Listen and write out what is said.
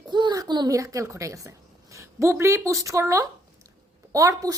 কোনো না কোনো মিরাক্কেল ঘটে গেছে। বুবলি পোস্ট করলো, ওর পোস্ট।